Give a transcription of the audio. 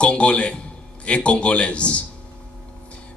Congolais et Congolaises.